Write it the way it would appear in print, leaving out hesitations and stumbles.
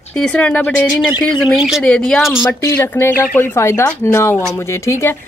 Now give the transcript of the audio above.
तीसरा अंडा बटेरी ने फिर ज़मीन पे दे दिया, मट्टी रखने का कोई फ़ायदा ना हुआ मुझे, ठीक है।